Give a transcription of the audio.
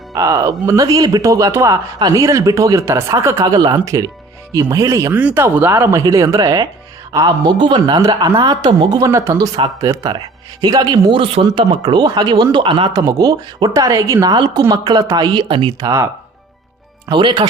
ನದಿಯಲ್ಲಿ ಬಿಟ್ಟು ಹೋಗಿ ಅಥವಾ ಆ ನೀರಲ್ಲಿ ಬಿಟ್ಟು ಹೋಗಿರ್ತಾರೆ, ಸಾಕಕ್ಕಾಗಲ್ಲ ಅಂತ ಹೇಳಿ. ಈ ಮಹಿಳೆ ಎಂಥ ಉದಾರ ಮಹಿಳೆ ಅಂದರೆ ಆ ಮಗುವನ್ನು, ಅಂದರೆ ಅನಾಥ ಮಗುವನ್ನು ತಂದು ಸಾಕ್ತಾ ಇರ್ತಾರೆ. ಹೀಗಾಗಿ 3 ಸ್ವಂತ ಮಕ್ಕಳು, ಹಾಗೆ ಒಂದು ಅನಾಥ ಮಗು, ಒಟ್ಟಾರೆಯಾಗಿ 4 ಮಕ್ಕಳ ತಾಯಿ ಅನಿತಾ. ಅವರೇ ಕಷ್ಟ.